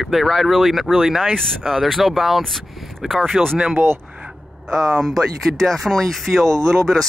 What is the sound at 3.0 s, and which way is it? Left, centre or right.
Speech, centre.